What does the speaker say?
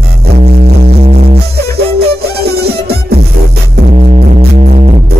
(no speech)